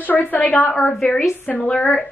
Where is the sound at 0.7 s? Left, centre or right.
Centre.